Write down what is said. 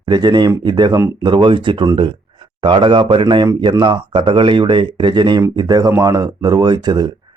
രചനയും ഇദ്ദേഹം നിർവഹിച്ചിട്ടുണ്ട്. താടകാ പരിണയം എന്ന കഥകളിയുടെ രചനയും ഇദ്ദേഹമാണ് നിർവഹിച്ചത്.